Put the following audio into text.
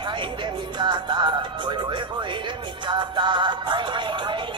हाय रे मिचाता, होय होय होय रे मिचाता।